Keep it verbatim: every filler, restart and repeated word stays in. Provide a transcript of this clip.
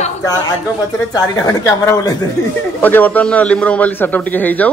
ଆଗ ପଛରେ ଚାରିଟା ଖଣ୍ଡେ କ୍ୟାମେରା ବୁଲେଇଦେବି। ଓକେ, ବର୍ତ୍ତମାନ ଲିମୁର ମୋବାଇଲ ସେଟଅପ୍ ଟିକେ ହେଇଯାଉ।